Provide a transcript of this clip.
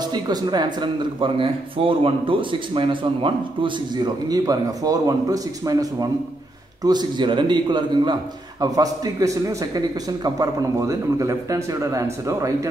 First ஈக்குவேஷனோட answer என்ன இருக்கு பாருங்க, 4 1 2 6 -1 1 2 6 0. இங்கேயும் பாருங்க, 4 1 2 6 -1 2 6 0, ரெண்டு ஈக்குவலாக இருக்குங்களா? அப்போ ஃபஸ்ட் ஈக்குவேஷனையும் second equation compare பண்ணும்போது நமக்கு லெஃப்ட் ஹேண்ட் சைடோட ஆன்சரும் ரைட்.